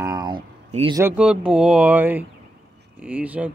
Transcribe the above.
He's a good boy. He's a